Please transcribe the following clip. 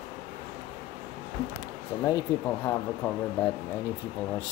So many people have recovered, but many people are